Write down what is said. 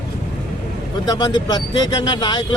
కొంతమంది ప్రత్యేకంగా నాయకుల.